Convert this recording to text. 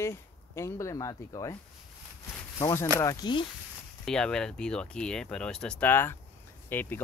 Emblemático, ¿eh? Vamos a entrar aquí. Voy a ver el video aquí, ¿eh? Pero esto está épico.